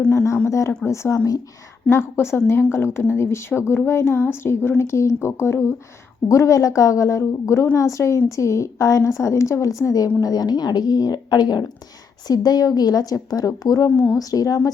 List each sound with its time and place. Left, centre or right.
0.4 s a woman's voice: left
1.9 s a woman's voice: left